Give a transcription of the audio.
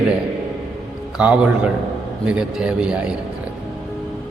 காவல்கள் மிக தேவையாயிருக்கிறது.